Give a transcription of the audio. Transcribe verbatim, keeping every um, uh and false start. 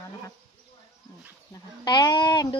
นะคะ นะคะแตงดู